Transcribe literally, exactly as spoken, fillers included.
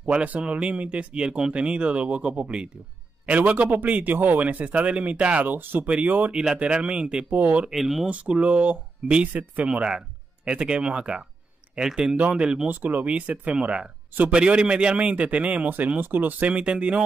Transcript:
Cuáles son los límites y el contenido del hueco popliteo. El hueco popliteo, jóvenes, está delimitado superior y lateralmente por el músculo bíceps femoral, este que vemos acá, el tendón del músculo bíceps femoral. Superior y medialmente tenemos el músculo semitendinoso.